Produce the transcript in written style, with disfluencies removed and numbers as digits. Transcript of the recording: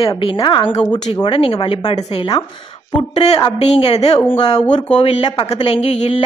அப்படின்னா அங்கே ஊற்றி கூட நீங்கள் வழிபாடு செய்யலாம். புற்று அப்படிங்கிறது உங்கள் ஊர் கோவிலில் பக்கத்தில் எங்கேயும் இல்லை.